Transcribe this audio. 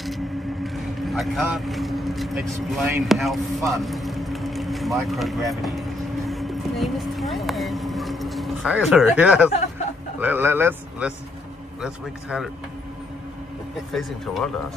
I can't explain how fun microgravity is. His name is Tyler. Tyler, yes. Let's make Tyler facing toward us.